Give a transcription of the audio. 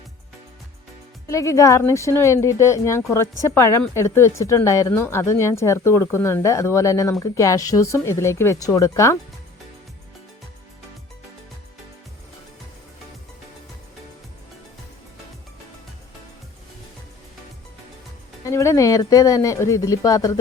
ഇതിലേക്ക് ഗാർണിഷിന് വേണ്ടിയിട്ട് ഞാൻ കുറച്ച് പഴം എടുത്തു വെച്ചിട്ടുണ്ടായിരുന്നു, അത് ഞാൻ ചേർത്ത് കൊടുക്കുന്നുണ്ട്. അതുപോലെ തന്നെ നമുക്ക് കാഷ്യൂസും ഇതിലേക്ക് വെച്ച് കൊടുക്കാം. ഞാനിവിടെ നേരത്തെ തന്നെ ഒരു ഇഡ്ഡലി പാത്രത്തിൽ